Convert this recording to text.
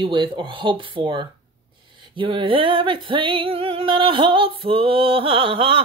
With or hope for. You're everything that I hope for.